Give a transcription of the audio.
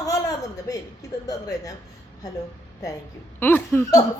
ഹല എന്ന് പറഞ്ഞപ്പോ എനിക്കിതെന്താന്ന് പറയാ, ഞാൻ hello thank you.